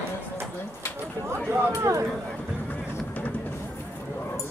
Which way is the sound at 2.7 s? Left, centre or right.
Left.